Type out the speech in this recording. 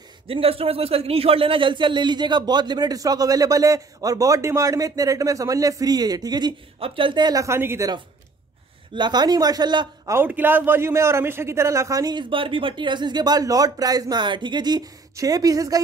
जिन customers को इसका screenshot लेना जल्द से जल्द ले लीजिएगा, बहुत limited stock available है और बहुत डिमांड में, इतने रेट में समझ लें फ्री है ये, ठीक है जी। अब चलते हैं लखानी की तरफ। लखानी माशाल्लाह out class volume है और हमेशा की तरह लखानी इस बार भी भट्टी ड्रेसेस के बाद लॉट प्राइस में आया, ठीक है जी। 6 पीसेस का।